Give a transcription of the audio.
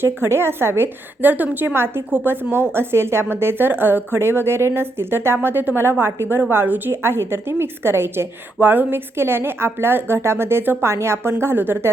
खडे असावेत. जर तुमची माती खूपच मऊ असेल, त्यामध्ये जर खडे वगैरे नसतील तर त्यामध्ये तुम्हाला वाटीभर वाळू जी आहे तर ती मिक्स करायची आहे. वाळू मिक्स केल्याने आपल्या घटामध्ये जो पाणी आपण घालू तर त्या